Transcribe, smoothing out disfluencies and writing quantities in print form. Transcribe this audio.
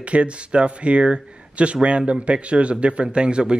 Kids stuff here, just random pictures of different things that we